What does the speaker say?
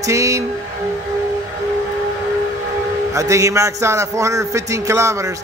I think he maxed out at 415 kilometers.